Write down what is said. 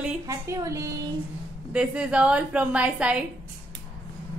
Happy Holi. This is all from my side.